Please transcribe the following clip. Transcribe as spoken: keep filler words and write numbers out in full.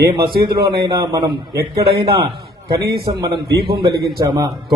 ఏ మసీదులోనైనా మనం ఎక్కడైనా కనీసం మనం దీపం వెలిగించామా?